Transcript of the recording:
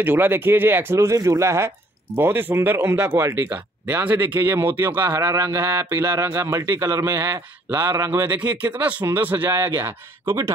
झूला देखिए, ये एक्सक्लूसिव झूला है, बहुत ही सुंदर उम्दा क्वालिटी का। ध्यान से देखिए, ये मोतियों का हरा रंग है, पीला रंग है, मल्टी कलर में है, लाल रंग में। देखिए कितना सुंदर सजाया गया है, क्योंकि।